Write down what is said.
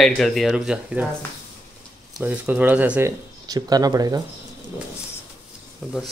Tight कर दिया, रुक जा इधर, बस इसको थोड़ा सा ऐसे चिपकाना पड़ेगा बस।